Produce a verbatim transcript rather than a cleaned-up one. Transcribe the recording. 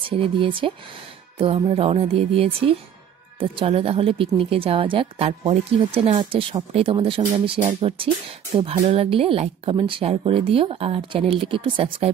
ছেড়ে দিয়েছে। তো আমরা রওনা দিয়ে দিয়েছি। তো চলো তাহলে পিকনিকে যাওয়া যাক। তারপরে কি হচ্ছে না হচ্ছে সবটাই তোমাদের সঙ্গে আমি শেয়ার করছি। তো ভালো লাগলে like, comment, share করে দিও, আর চ্যানেলটিকে একটু সাবস্ক্রাইব।